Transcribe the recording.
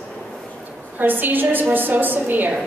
Her seizures were so severe.